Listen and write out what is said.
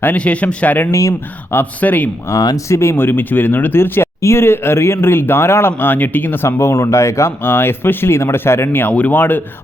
അതിനുശേഷം ശരണ്യയും അപ്സരയും അൻസിബയും ഒരുമിച്ച് വരുന്നുണ്ട്. തീർച്ചയായും ഈ ഒരു റീ എൻട്രിയിൽ ധാരാളം ഞെട്ടിക്കുന്ന സംഭവങ്ങൾ ഉണ്ടായേക്കാം. എസ്പെഷ്യലി നമ്മുടെ ശരണ്യ ഒരുപാട്